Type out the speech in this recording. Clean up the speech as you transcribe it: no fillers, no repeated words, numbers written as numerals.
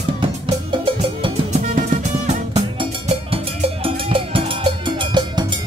(no speech)